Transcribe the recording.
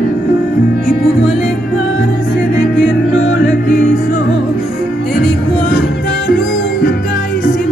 Y pudo alejarse de quien no la quiso. Te dijo hasta nunca y sin